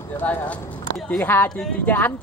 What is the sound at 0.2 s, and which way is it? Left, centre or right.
Speech, left.